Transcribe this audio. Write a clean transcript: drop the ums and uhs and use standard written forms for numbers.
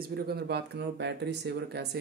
इस वीडियो के अंदर बात करना बैटरी सेवर कैसे।